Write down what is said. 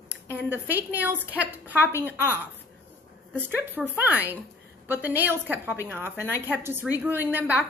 And the fake nails kept popping off. The strips were fine, but the nails kept popping off, and I kept just re-gluing them back.